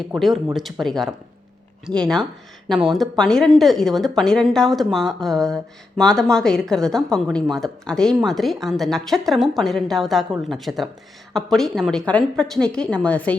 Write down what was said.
செய்யக்கூடிய ஒரு முடிச்சு பரிகாரம். ஏன்னா நம்ம வந்து 12, இது வந்து 12வது மாதமாக இருக்கிறது தான் பங்குனி மாதம். அதே மாதிரி அந்த நட்சத்திரமும் 12வதாக உள்ள நட்சத்திரம். அப்படி நம்முடைய கடன் பிரச்சனைக்கு நம்ம